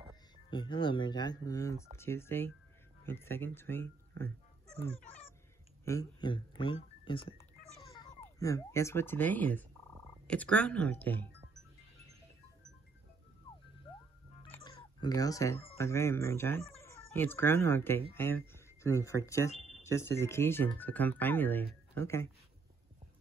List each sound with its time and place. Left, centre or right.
0.5 s speech: centre
5.9 s speech: centre
14.5 s speech: centre